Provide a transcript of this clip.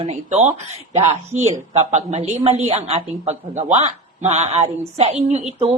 Na ito dahil kapag mali-mali ang ating pagkagawa, maaaring sa inyo ito.